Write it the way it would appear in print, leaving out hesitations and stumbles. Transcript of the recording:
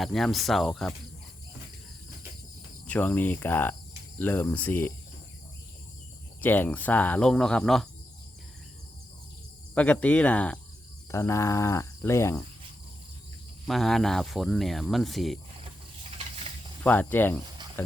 ศยามเช้าครับ ช่วงนี้ก็เริ่มสิแจ้งช้าลงเนาะครับเนาะ ปกตินะถ้าหน้าแล้งมาหาหน้าฝนเนี่ย มันสิฟ้าแจ้งตั้ง